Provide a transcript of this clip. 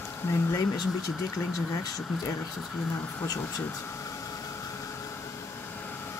Mijn lijm is een beetje dik links en rechts, is ook niet erg dat er hier maar een frotje op zit.